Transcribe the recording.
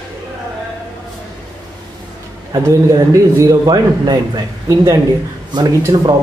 అర్థమైంది కదండి, 0.95. ఇంతండి మనకి ఇచ్చిన ప్రాబ్లం.